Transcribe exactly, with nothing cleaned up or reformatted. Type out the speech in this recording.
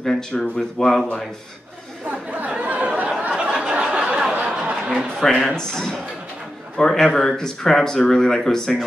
Adventure with wildlife in France, or ever, because crabs are really, like I was saying,